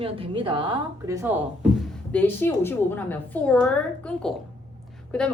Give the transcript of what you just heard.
됩니다. 그래서 4시 55분 하면 4 끊고, 그 다음에.